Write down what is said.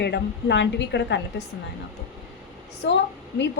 చేయడం లాంటివి ఇక్కడ కనిపిస్తున్నాయి నాకు. సో మీ